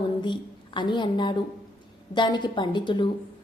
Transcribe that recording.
ఉంది అని అన్నాడు. దానికి పండితులు,